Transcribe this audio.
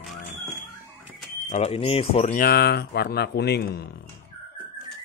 Kalau ini fornya warna kuning.